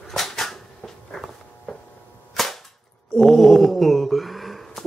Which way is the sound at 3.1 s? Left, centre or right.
Centre.